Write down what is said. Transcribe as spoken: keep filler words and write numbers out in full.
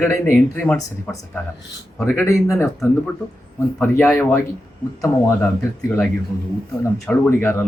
ಹೊರಗಡೆಯಿಂದ ಎಂಟ್ರಿ ಮಾಡಿ ಸರಿಪಡಿಸೋಕ್ಕಾಗಲ್ಲ. ಹೊರಗಡೆಯಿಂದ ನಾವು ತಂದುಬಿಟ್ಟು ಒಂದು ಪರ್ಯಾಯವಾಗಿ ಉತ್ತಮವಾದ ಅಭ್ಯರ್ಥಿಗಳಾಗಿರ್ಬೋದು, ಉತ್ತಮ ನಮ್ಮ ಚಳುವಳಿಗಾರರು.